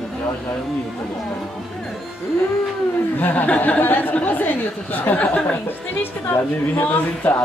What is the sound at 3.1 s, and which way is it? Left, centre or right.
A woman's voice, left.